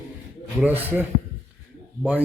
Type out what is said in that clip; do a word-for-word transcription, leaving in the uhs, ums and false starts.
Burası banyo.